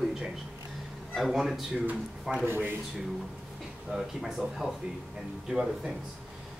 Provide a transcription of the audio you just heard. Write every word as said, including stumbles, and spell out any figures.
Changed. I wanted to find a way to uh, keep myself healthy and do other things.